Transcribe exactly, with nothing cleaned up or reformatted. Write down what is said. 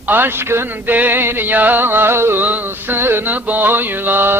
Aşkın deryasını boylar.